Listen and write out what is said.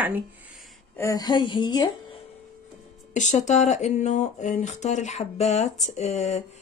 يعني هاي هي الشطارة، انه نختار الحبات.